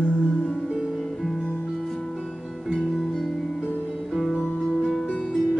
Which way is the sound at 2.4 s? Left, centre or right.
Centre.